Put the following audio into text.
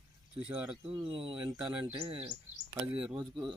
చూసే వరకు ఎంత అనంటే 10 రోజుకు.